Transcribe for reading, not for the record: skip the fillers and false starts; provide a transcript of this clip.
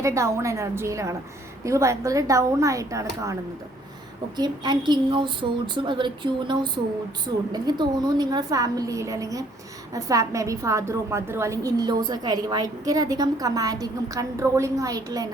Down എനർജിയിലാണ്, നിങ്ങൾ ഭയങ്കര down ആയിട്ടാണ് കാണുന്നത്. Okay, and king of സോഡ്സും അതുപോലെ ക്യൂൻ ഓഫ് സോഡ്സും ഉണ്ട്. എനിക്ക് തോന്നുന്നു നിങ്ങളുടെ ഫാമിലിയിൽ അല്ലെങ്കിൽ മേ ബി ഫാദറോ മദറോ അല്ലെങ്കിൽ ഇൻലോസൊക്കെ ആയിരിക്കും ഭയങ്കര അധികം കമാൻഡിങ്ങും കൺട്രോളിങ്ങും ആയിട്ടുള്ള.